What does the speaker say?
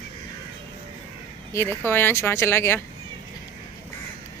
ये देखो अयांश वहाँ चला गया।